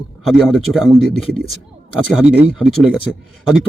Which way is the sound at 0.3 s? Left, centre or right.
Centre.